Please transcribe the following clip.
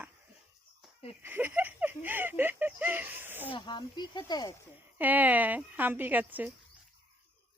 হাম্পি খেতে আছে। হ্যাঁ, হাম্পি খাচ্ছে।